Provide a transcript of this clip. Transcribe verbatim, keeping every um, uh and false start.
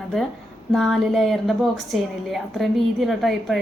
അത് നാല് ലെയറിന്റെ ബോക്സ് ചെയിനില്ലേ, അത്രയും വീതിയുള്ള ടൈപ്പ്.